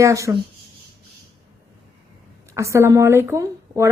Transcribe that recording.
আসুন। আসসালামু আলাইকুম ওয়া।